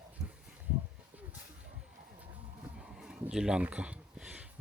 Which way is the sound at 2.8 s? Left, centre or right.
Centre.